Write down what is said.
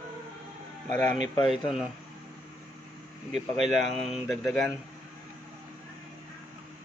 Marami pa ito, no? Hindi pa kailangan dagdagan.